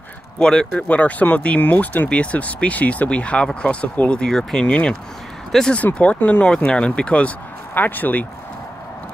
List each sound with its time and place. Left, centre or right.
0.4 s speech: centre
0.8 s speech: left
5.5 s speech: centre
5.9 s speech: left
7.7 s speech: left